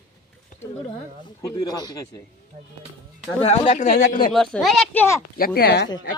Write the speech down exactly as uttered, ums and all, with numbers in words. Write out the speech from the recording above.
ফুর্তি করে ফার্স্ট খাইছে। একটা একটা। একটা।